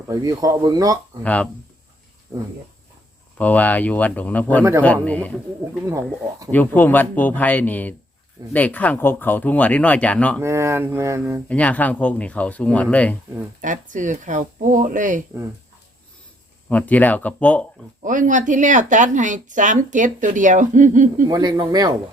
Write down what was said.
ไปวิเคราะห์เบิ่งเนาะ ครับ อืม เพราะว่าอยู่วัดดงนพล มันจะห้อง เพิ่นนี่ มันห้องบ่ออก อยู่ภูมิวัดปูไพนี่เลขข้างคกเขาทุกงวดที่น้อยจานเนาะ แม่นแม่นแม่น อันย่าข้างคกนี่เขาสูงวดเลย อืม ตัดสื่อเขาโป๊ะเลย อืม งวดที่แล้วก็โป๊ะ โอ้ยงวดที่แล้วตัดให้37ตัวเดียว มันเล็กน้องแมวบ่